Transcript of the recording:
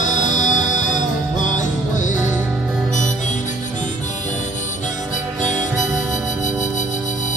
I'll fly away.